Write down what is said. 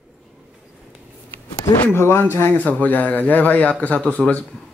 लेकिन भगवान चाहेंगे सब हो जाएगा। जय भाई, आपके साथ तो सूरज।